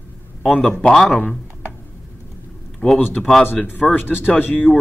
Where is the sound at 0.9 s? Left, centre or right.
Centre.